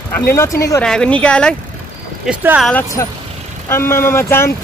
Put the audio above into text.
हामीले नचिनेको यहाँको निकायलाई यस्तो हालत छ। आमामामा जाम।